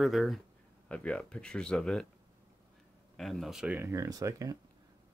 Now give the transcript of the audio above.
Further, I've got pictures of it, and I'll show you here in a second.